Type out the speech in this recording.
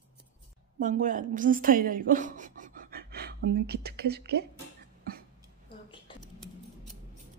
망고야, 무슨 스타일이야 이거? 얼른 기특해줄게. 나 기타.